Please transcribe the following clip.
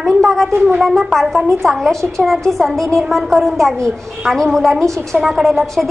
ग्रामीण भागातील मुलांना पालकांनी चांगल्या शिक्षणाची संधी निर्माण करून द्यावी आणि मुलांनी शिक्षणाकडे लक्ष.